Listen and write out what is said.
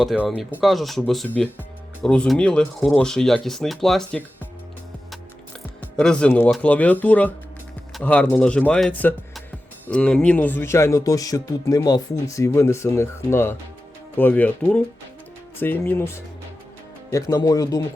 От я вам і покажу, щоб ви собі розуміли, хороший якісний пластик. Резинова клавіатура, гарно нажимається. Мінус, звичайно, то, що тут нема функцій, винесених на клавіатуру. Це є мінус, як на мою думку.